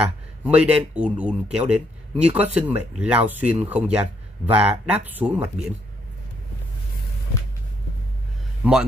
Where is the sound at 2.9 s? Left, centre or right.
Centre.